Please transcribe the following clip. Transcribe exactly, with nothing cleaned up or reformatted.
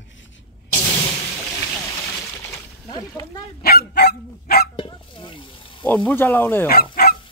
어, 물 잘 나오네요.